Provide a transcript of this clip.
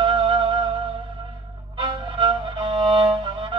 (no speech)